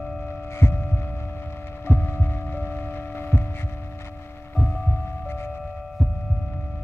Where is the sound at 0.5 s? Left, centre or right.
Left.